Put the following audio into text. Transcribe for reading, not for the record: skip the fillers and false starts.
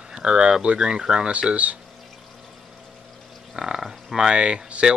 or blue-green chromises. My sail